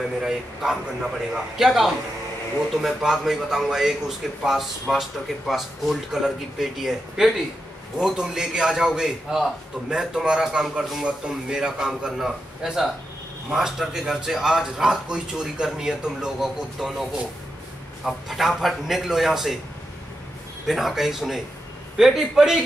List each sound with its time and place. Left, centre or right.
0.2 s a man's voice: centre
20.6 s speech: centre